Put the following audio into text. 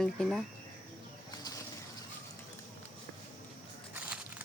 কিনা।